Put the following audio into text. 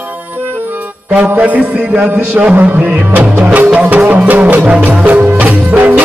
কাউখালী সিরাজ শহরে বাবা মৌলানা।